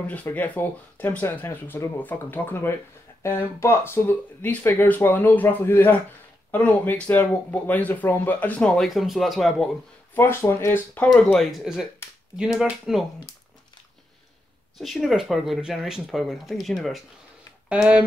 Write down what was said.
I'm just forgetful. 10% of the time it's because I don't know what the fuck I'm talking about. But so these figures, while I know roughly who they are, I don't know what makes they are, what lines they're from, but I just know I like them, so that's why I bought them. First one is Powerglide. Is it Universe? No. Is this Universe Powerglide or Generations Powerglide? I think it's Universe.